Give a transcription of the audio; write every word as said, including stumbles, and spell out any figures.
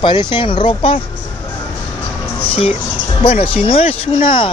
Parecen ropas, si, bueno, si no es una.